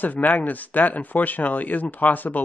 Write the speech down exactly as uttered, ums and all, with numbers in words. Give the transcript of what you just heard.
Of magnets, that unfortunately isn't possible.